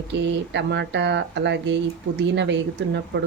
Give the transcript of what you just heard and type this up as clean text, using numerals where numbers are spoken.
టమాటా అలాగే ఈ పుదీనా వేగుతున్నప్పుడు.